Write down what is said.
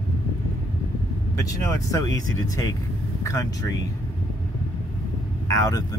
But you know, it's so easy to take country out of the